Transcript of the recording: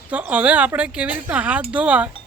તો હવે આપણે કેવી રીતના હાથ ધોવા.